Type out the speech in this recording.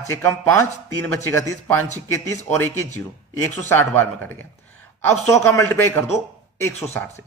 एकम 5, 3 बचेगा 30, 5 छक्के 30 और 1 1 0, 160 बार में कट गया। अब 100 का मल्टीप्लाई कर दो 160 से।